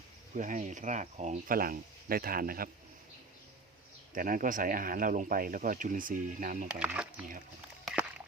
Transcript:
เพื่อให้รากของฝรั่งได้ทานนะครับ จากนั้นก็ใส่อาหารเราลงไปแล้วก็จุลินทรีย์น้ำลงไปครับนี่ครับผม